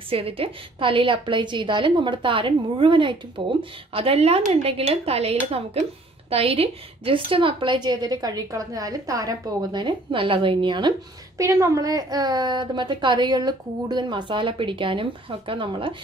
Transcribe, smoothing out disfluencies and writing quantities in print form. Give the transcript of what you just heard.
ചെയ്തിട്ട് തലയിൽ അപ്ലൈ ചെയ്താലും നമ്മുടെ താരൻ മുഴുവനായിട്ടും പോവും. അതല്ലാന്നുണ്ടെങ്കിലും തലയിൽ നമുക്ക് തൈര് ജസ്റ്റ് ഒന്ന് അപ്ലൈ ചെയ്തിട്ട് കഴുകിക്കളഞ്ഞാൽ താരൻ പോകുന്നതിന് നല്ലത് തന്നെയാണ്. പിന്നെ നമ്മൾ അതുമാതിരി കറികളിൽ കൂടുതൽ മസാല പിടിക്കാനും ഒക്കെ നമ്മൾ